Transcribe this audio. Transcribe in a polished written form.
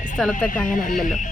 സ്ഥലത്തൊക്കെ അങ്ങനെയല്ലല്ലോ.